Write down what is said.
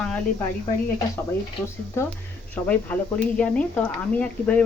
বাঙালি বাড়ি বাড়ি এটা সবাই প্রসিদ্ধ, সবাই ভালো করেই জানে। তো আমি আর কীভাবে।